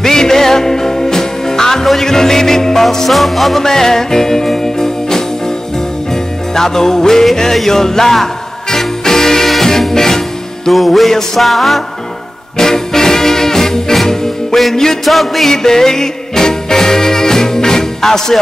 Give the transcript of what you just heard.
Baby, I know you're gonna leave me for some other man. Now the way you lie, the way you sigh, when you talk, baby, I say.